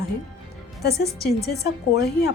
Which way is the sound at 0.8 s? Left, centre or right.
Left.